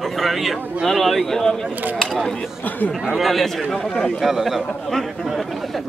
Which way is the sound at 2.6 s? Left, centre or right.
Left.